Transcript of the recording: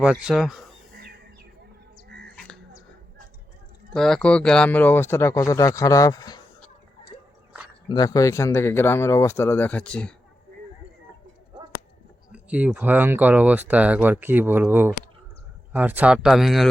পাচ্ছ। তো দেখো গ্রামের অবস্থাটা কতটা খারাপ। দেখো এখান থেকে গ্রামের অবস্থাটা দেখাচ্ছি, কি ভয়ঙ্কর অবস্থা, একবার কি বলবো। আর ছাদটা ভেঙে।